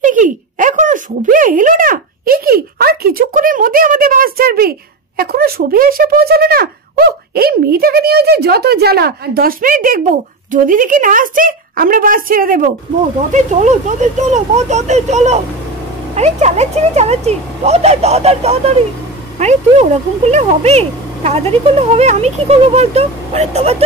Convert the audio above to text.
এ কি, এখনো সোফিয়া এলো না? এ কি, আর কিছুক্ষণের মধ্যে আমাদের বাস ছাড়বে, এখনো সোফিয়া এসে পৌঁছালো না। ও, এই মেয়েটাকে নিয়ে হচ্ছে যত জ্বালা। আর 10 মিনিট দেখবো, যদি দেখি না আসছে আমরা বাস ছেড়ে দেবো। মা তাড়াতাড়ি চলো, তাড়াতাড়ি চলো, মা তাড়াতাড়ি চলো। আরে চালাচ্ছি রে, চালাচ্ছি, তাড়াতাড়ি তাড়াতাড়ি তাড়াতাড়ি। আরে তুই ওরকম করলে হবে? তাড়াতাড়ি করলে হবে? আমি কি করবো বলতো? আরে তোমার তো।